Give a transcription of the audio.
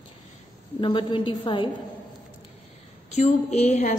Number 25. Cube A has